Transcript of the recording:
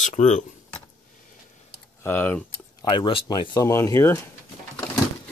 Screw. I rest my thumb on here.